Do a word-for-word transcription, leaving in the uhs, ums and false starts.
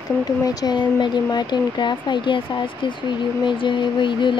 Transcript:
Welcome to my channel Mariam Art and Craft Ideas. आज की इस वीडियो में जो है वो ईद।